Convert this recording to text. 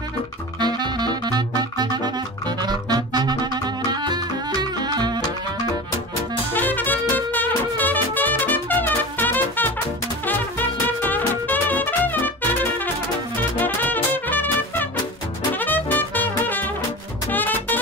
(no speech)